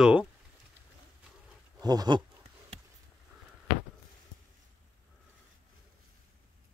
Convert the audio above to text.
또?